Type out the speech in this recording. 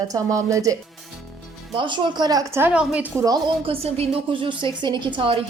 Tamamladı. Başrol karakter Ahmet Kural 10 Kasım 1982 tarihli.